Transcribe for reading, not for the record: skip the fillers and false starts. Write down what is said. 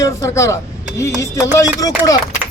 ಸರ್ಕಾರ. ಇಷ್ಟೆಲ್ಲ ಇದ್ರೂ ಕೂಡ.